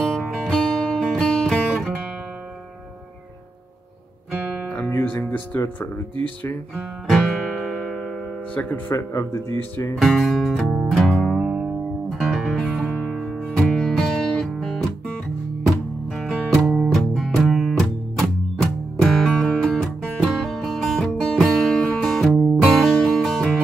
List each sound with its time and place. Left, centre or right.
0.0 s music: centre
4.6 s guitar: left
5.0 s music: left
7.1 s guitar: centre
8.5 s speech: left
8.9 s speech: left
9.9 s music: centre